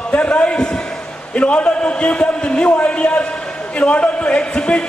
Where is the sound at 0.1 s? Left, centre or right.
Left.